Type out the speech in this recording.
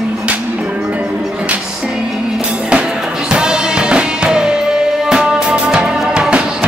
(no speech)